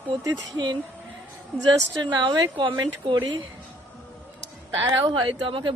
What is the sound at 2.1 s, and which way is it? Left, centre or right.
Speech, right.